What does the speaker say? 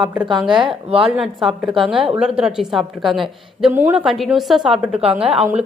சாப்பிட்ருக்காங்க, walnut சாப்பிட்ருக்காங்க, உலர் திராட்சை சாப்பிட்ருக்காங்க. இது மூணு கண்டினியூஸாக சாப்பிட்டுருக்காங்க. அவங்களுக்கு.